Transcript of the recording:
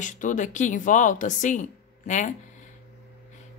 Tudo aqui em volta, assim, né?